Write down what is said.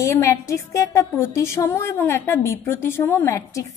এ ম্যাট্রিক্সকে একটা প্রতিসম এবং একটা বিপ্রতিসম ম্যাট্রিক্স।